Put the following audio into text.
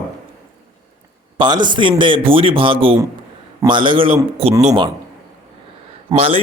പാലസ്തീന്റെ ഭൂരിഭാഗവും മലകളും കുന്നുമാണ്.